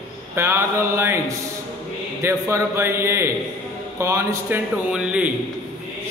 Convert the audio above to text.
Parallel lines differ by a constant only.